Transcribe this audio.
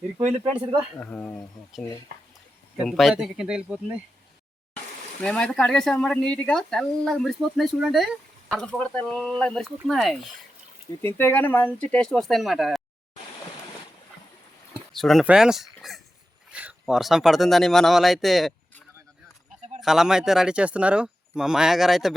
ఇరిగిపోయింది ఫ్రెండ్స్, ఇదిగో. ఆహా, వచ్చింది దుంప అయితే. దుంప అయితే కింద వెళ్ళిపోతుంది. మేమైతే కడిగేసాం అనమాట. నీట్గా తెల్లగా మెరిసిపోతున్నాయి చూడండి. అర్ధ కూడా తెల్లగా మెరిసిపోతున్నాయి. ఇవి తింటే కానీ మంచి టేస్ట్ వస్తాయి అనమాట. చూడండి ఫ్రెండ్స్, వర్షం పడుతుందని మన వాళ్ళు అయితే కలం అయితే రెడీ చేస్తున్నారు. మా మాయగారు అయితే.